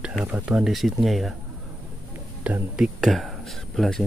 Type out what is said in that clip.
Ada batu andesitnya ya, dan 3 sebelah sini.